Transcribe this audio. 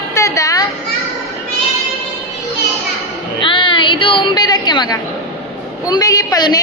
ಆಗ್ತದಾ? ಇದು ಉಂಬೆದಕ್ಕೆ ಮಗ, ಉಂಬೆಗೆ ಇಪ್ಪದು.